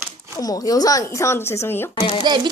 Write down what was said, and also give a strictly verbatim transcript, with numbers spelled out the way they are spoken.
어머, 영상 이상한데 죄송해요. 네.